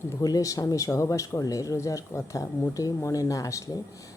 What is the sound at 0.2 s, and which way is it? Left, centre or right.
Speech, left.